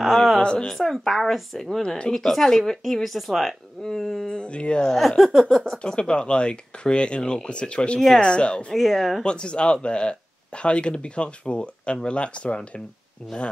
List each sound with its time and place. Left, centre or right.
0.0 s a sound: centre
0.4 s a sound: centre
0.7 s speech: centre
4.3 s speech: left
4.9 s speech: centre
5.8 s speech: centre
8.9 s speech: centre
9.2 s speech: centre